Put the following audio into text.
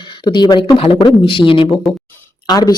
তো দিয়ে এবার একটু ভালো করে মিশিয়ে নেব। আর বেশি।